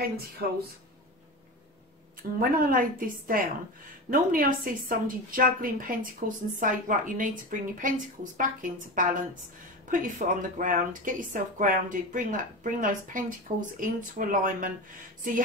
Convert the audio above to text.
Pentacles. And when I laid this down, normally I see somebody juggling pentacles and say, right, you need to bring your pentacles back into balance, put your foot on the ground, get yourself grounded, bring those pentacles into alignment so you